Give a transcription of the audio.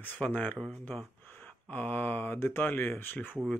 З фанерою, да. А деталі шліфую.